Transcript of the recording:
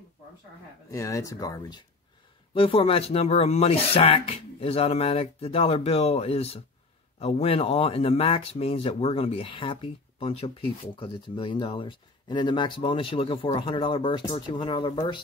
Before. I'm sure I have it. Yeah, it's a garbage. Looking for a match number, a money sack is automatic. The dollar bill is a win all, and the max means that we're going to be a happy bunch of people because it's $1 million. And then the max bonus, you're looking for a $100 burst or a $200 burst.